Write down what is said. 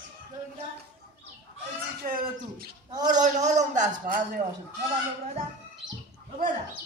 تو. آرای آرام دست.